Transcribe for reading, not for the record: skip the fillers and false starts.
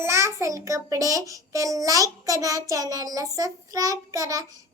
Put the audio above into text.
असेल कपडे तर लाईक करा, चॅनलला सबस्क्राईब करा.